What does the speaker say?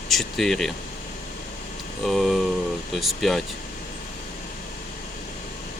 4, то есть 5.